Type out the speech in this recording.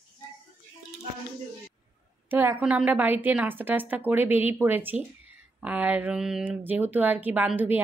তো এখন আমরা বাড়িতে নাস্তা টাস্তা করে বেরিয়ে পড়েছি। আর যেহেতু আর কি বান্ধবী।